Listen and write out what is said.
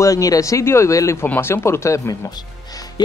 Pueden ir al sitio y ver la información por ustedes mismos. Y